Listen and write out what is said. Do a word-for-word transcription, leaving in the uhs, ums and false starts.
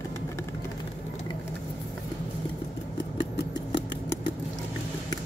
(no speech)